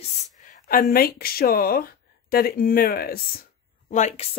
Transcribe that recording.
And make sure that it mirrors like so.